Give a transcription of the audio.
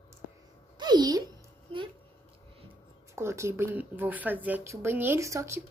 Tá aí, né? Coloquei, vou fazer aqui o banheiro, só que